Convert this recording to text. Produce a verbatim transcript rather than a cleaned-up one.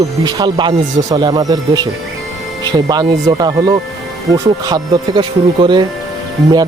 বিশাল বাণিজ্য চলে আমাদের দেশে। সেই বাণিজ্যটা হলো পশু খাদ্য থেকে শুরু করে।